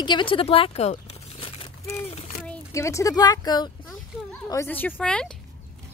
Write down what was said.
Give it to the black goat. Give it to the black goat. Oh, is this your friend?